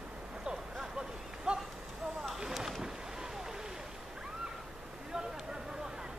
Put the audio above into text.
Готов. Раз, два, три. Хоп! Снова. Вперед с разворота.